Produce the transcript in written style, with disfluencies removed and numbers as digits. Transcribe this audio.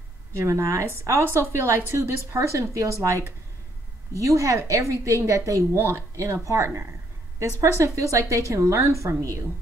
Geminis. I also feel like, too, this person feels like you have everything that they want in a partner. This person feels like they can learn from you.